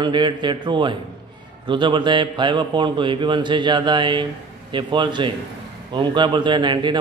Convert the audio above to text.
100, ते ट्रू है। रुद्र बोलता है 5/2, ये भी 1 से ज़्यादा है, ये फॉल्स है। ओमकार बोलता है 19।